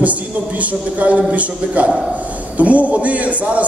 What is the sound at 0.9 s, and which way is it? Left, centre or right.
A man's voice, right.